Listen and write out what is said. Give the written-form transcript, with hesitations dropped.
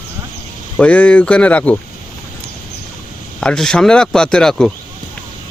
ওইখানে রাখো, আর একটু সামনে রাখবো, হাতে রাখো।